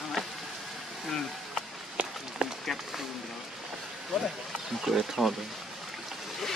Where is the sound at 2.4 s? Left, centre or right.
Right.